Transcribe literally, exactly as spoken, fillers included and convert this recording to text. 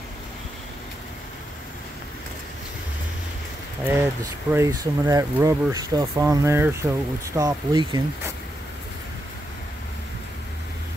I had to spray some of that rubber stuff on there so it would stop leaking.